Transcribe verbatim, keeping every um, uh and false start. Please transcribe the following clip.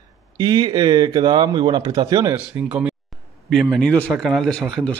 Y eh, que da muy buenas prestaciones. cinco mil. Bienvenidos al canal de Sargento.